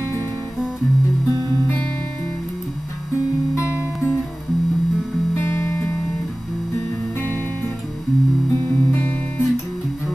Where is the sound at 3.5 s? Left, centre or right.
Right.